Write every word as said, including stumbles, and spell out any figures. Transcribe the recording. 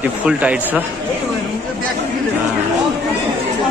फुल tight छ।